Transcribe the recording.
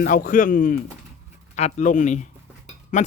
เอาเครื่องอัดลงนี่ มัน